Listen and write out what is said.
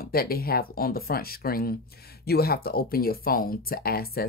that they have on the front screen. You will have to open your phone to access.